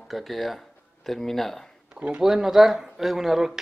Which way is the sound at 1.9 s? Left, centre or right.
Right.